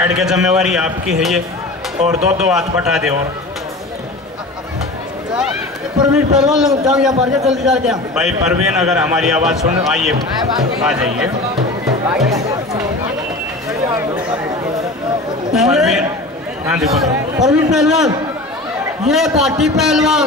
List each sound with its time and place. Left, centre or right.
0.0 s a man's voice: centre
6.1 s a man's voice: centre
15.5 s a man's voice: centre